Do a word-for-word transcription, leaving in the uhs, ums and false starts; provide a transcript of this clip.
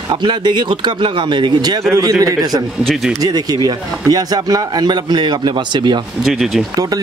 अपना देखिए खुद का अपना काम है। देखिए जय गुरुजी इनविटेशन। जी जी। ये देखिए भैया, यहाँ से अपना एनवेलप मिलेगा अपने पास से भैया। जी जी जी। टोटल।